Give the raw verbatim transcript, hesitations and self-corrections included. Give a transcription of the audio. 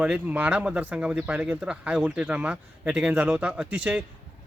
आले. माढा मतदारसंघामध्ये पाहिलं गेलं तर high voltage drama या ठिकाणी झाला होता. अतिशय.